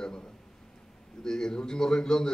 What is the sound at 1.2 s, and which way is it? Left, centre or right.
A man's voice, centre.